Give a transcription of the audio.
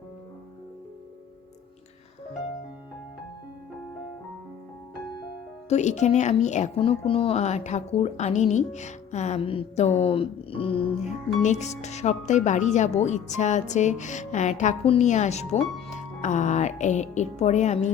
তো এখানে আমি এখনও কোনো ঠাকুর আনিনি। তো নেক্সট সপ্তাহে বাড়ি যাব, ইচ্ছা আছে ঠাকুর নিয়ে আসব। আর এরপরে আমি।